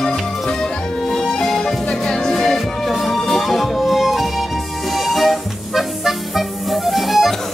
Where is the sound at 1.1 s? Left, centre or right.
Centre.